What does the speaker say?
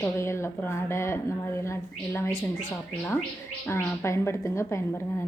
துவையல், அப்புறம் அடை, இந்த மாதிரி எல்லாமே செஞ்சு சாப்பிட்லாம். பயன்படுத்துங்க, பயன்பெறுங்க.